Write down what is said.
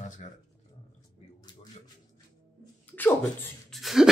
Gioca zitto.